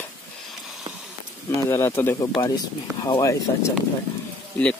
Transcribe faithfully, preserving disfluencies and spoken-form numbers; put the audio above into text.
नज़ारा तो देखो, बारिश में हवा ऐसा चल रहा है।